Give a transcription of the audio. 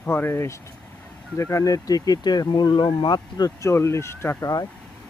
Forest, যেখানে টিকিটের মূল্য মাত্র 40 টাকায়।